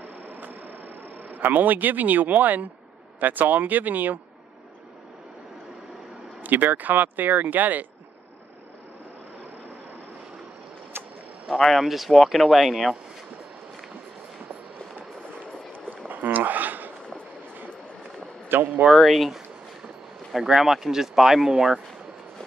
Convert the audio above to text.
I'm only giving you one. That's all I'm giving you. You better come up there and get it. All right, I'm just walking away now. Don't worry. My grandma can just buy more.